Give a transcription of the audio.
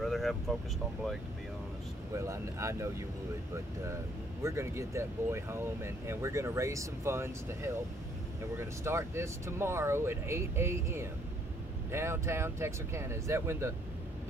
Rather have them focused on Blake, to be honest. Well, I know you would, but we're going to get that boy home, and we're going to raise some funds to help. And we're going to start this tomorrow at 8 a.m. downtown Texarkana. Is that when the